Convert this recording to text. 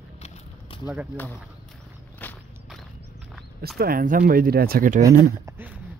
लगाइदियो। यस्तो handsome भइदिइरहेछ keto, होइन?